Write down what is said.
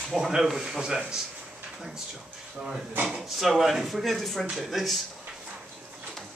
1 over cos x. Thanks, John. Sorry, dude. So if we're going to differentiate this,